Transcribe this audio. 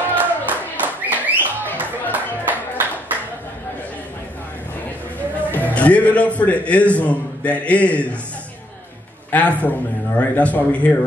Give it up for the ism that is Afroman, all right? That's why we here,